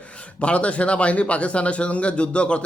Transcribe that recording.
ভারতের সেনাবাহিনী পাকিস্তানের সঙ্গে যুদ্ধ করতে।